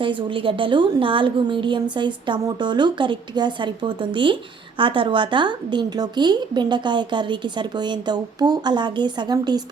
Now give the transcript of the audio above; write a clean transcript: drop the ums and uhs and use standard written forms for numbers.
Size ఉల్లిగడ్డలు, 4 medium size టమోటోలు కరెక్ట్గా సరిపోతుంది. ఆ తర్వాత దీంట్లోకి బెండకాయ కర్రీకి సరిపోయేంత ఉప్పు, అలాగే సగం టీ.